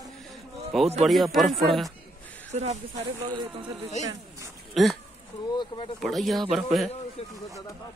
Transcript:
बहुत बढ़िया बर्फ पड़ा है। सर आपके सारे ब्लॉग देखता हूँ sir, big fan. बढ़िया बर्फ है।